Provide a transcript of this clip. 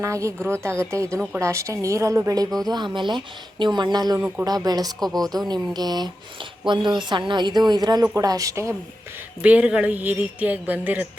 ಚೆನ್ನಾಗಿ ಗ್ರೋತ್ ಆಗುತ್ತೆ. ಇದನ್ನು ಕೂಡ ಅಷ್ಟೇ ನೀರಲ್ಲೂ ಬೆಳಿಬೋದು, ಆಮೇಲೆ ನೀವು ಮಣ್ಣಲ್ಲೂ ಕೂಡ ಬೆಳೆಸ್ಕೋಬೋದು. ನಿಮಗೆ ಒಂದು ಸಣ್ಣ ಇದು ಇದರಲ್ಲೂ ಕೂಡ ಅಷ್ಟೇ ಬೇರುಗಳು ಈ ರೀತಿಯಾಗಿ ಬಂದಿರುತ್ತೆ.